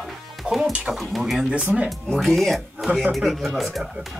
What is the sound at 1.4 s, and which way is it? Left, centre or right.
Speech, centre.